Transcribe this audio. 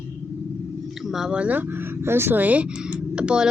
မှာပေါ့နော်အဲဆိုရင်အပေါ်။